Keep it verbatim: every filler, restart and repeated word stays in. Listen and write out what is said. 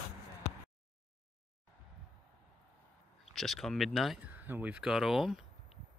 Just gone midnight and we've got home.